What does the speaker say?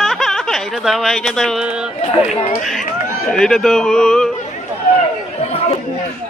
এইটা দাও, এইটা দাও, এইটা দেবো।